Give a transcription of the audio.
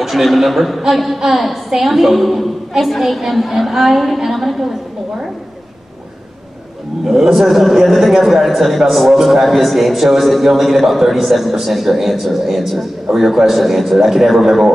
What's your name and number? Okay, Sammy, Sammi, and I'm going to go with 4. No. So the other thing I forgot to tell you about the world's crappiest game show is that you only get about 37% of your answer answered, or your question answered. I can never remember what